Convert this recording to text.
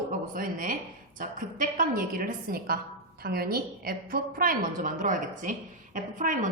라고 써있네. 자, 극대값 얘기를 했으니까 당연히 f prime 먼저 만들어야겠지. F prime.